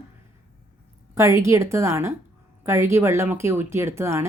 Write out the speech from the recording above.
കഴുകിയെടുത്തതാണ്. കഴുകി വെള്ളമൊക്കെ ഊറ്റിയെടുത്തതാണ്.